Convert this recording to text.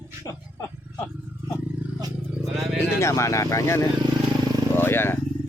Ito niya manatan yan, e. O, yan, a.